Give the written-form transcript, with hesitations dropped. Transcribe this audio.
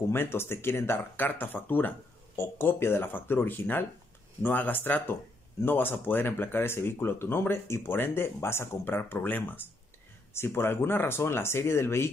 Documentos te quieren dar carta factura o copia de la factura original, no hagas trato, no vas a poder emplacar ese vehículo a tu nombre y por ende vas a comprar problemas. Si por alguna razón la serie del vehículo